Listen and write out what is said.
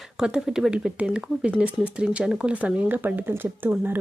కొత్త పెట్టుబడులు పెట్టేందుకు, బిజినెస్ విస్తరించే అనుకూల సమయంగా పండితులు చెప్తూ ఉన్నారు.